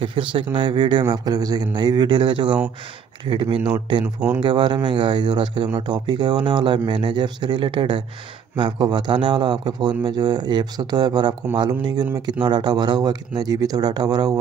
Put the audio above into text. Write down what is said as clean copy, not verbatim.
फिर से एक नए वीडियो में आपके लिए एक नई वीडियो लेकर चुका हूँ Redmi Note 10 phone के बारे में गाइस। और आज का जो अपना टॉपिक है होने वाला है मैनेज ऐप से रिलेटेड है। मैं आपको बताने वाला हूँ आपके फ़ोन में जो है ऐप्स तो है पर आपको मालूम नहीं कि उनमें कितना डाटा भरा हुआ है, कितने जीबी तक डाटा भरा हुआ।